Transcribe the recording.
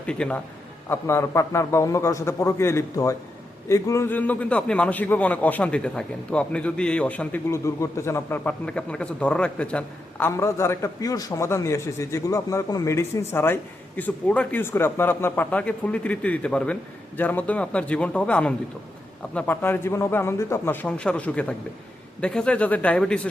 টিকে না, আপনার পার্টনার বা অন্য কারোর সাথে পরকীয়ায় লিপ্ত হয়, এগুলোর জন্য কিন্তু আপনি মানসিকভাবে অনেক অশান্তিতে থাকেন। তো আপনি যদি এই অশান্তিগুলো দূর করতে চান, আপনার পার্টনারকে আপনার কাছে ধরে রাখতে চান, আমরা যার একটা পিওর সমাধান নিয়ে এসেছি, যেগুলো আপনার কোনো মেডিসিন ছাড়াই কিছু প্রোডাক্ট ইউজ করে আপনারা আপনার পার্টনারকে ফুললি তৃপ্তি দিতে পারবেন, যার মাধ্যমে আপনার জীবনটা হবে আনন্দিত, আপনার পার্টনারের জীবন হবে আনন্দিত, আপনার সংসারও সুখে থাকবে। দেখা যায় যাদের ডায়াবেটিসের